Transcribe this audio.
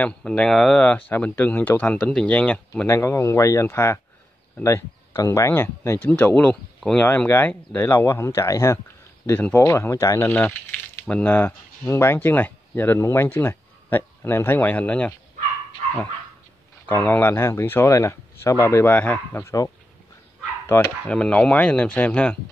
Mình đang ở xã Bình Trưng, huyện Châu Thành, tỉnh Tiền Giang nha. Mình đang có con quay Alpha đây cần bán nha, này chính chủ luôn, của nhỏ em gái, để lâu quá không chạy ha, đi thành phố rồi không có chạy nên mình muốn bán chiếc này, gia đình muốn bán chiếc này. Đây, anh em thấy ngoại hình đó nha. Còn ngon lành ha, biển số đây nè, 63B3 ha, năm số. Rồi mình nổ máy cho anh em xem ha.